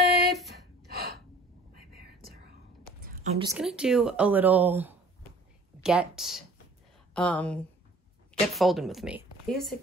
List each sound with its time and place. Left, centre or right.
0.0 s a sound: right
0.8 s gasp: right
3.3 s speech: centre